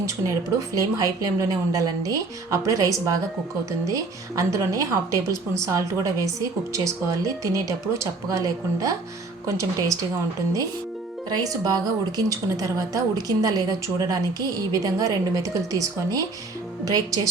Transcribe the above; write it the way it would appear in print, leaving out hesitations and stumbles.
ఉడికించుకునేటప్పుడు flame high ఫ్లేమ్లోనే ఉండాలండి, అప్పుడే రైస్ బాగా కుక్ అవుతుంది. అందులోనే half table spoon salt కూడా వేసి కుక్ చేసుకోవాలి. తినేటప్పుడు చప్పగా లేకుండా కొంచెం టేస్టీగా ఉంటుంది. రైస్ బాగా ఉడికించుకున్న తర్వాత ఉడికిందా లేదా చూడడానికి ఈ విధంగా 2 మెతుకులు తీసుకొని బ్రేక్ చేసి.